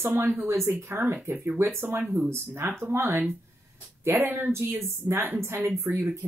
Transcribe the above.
Someone who is a karmic, if you're with someone who's not the one, that energy is not intended for you to